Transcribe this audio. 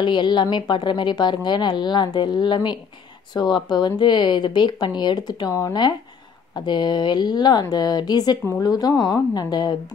எல்லாமே படுற மாதிரி பாருங்கள், நல்லா அந்த எல்லாமே. ஸோ அப்போ வந்து இதை பேக் பண்ணி எடுத்துட்டோன்னே அது எல்லாம் அந்த டீசர்ட் முழுதும் அந்த.